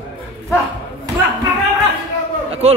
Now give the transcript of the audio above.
Akol.